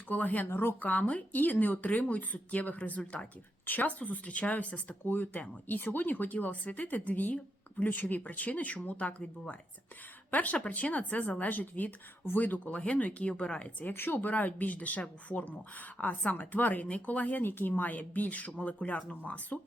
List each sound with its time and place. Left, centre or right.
0.1 s speech: left
0.4 s speech: left
0.8 s speech: left
13.8 s speech: left